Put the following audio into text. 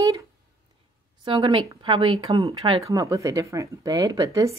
So I'm going to try to come up with a different bed, but this